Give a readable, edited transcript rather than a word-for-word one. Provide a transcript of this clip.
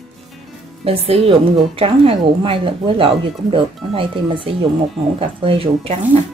Mình sử dụng rượu trắng hay rượu may là quế lộ gì cũng được. Ở đây thì mình sử dụng một muỗng cà phê rượu trắng nè.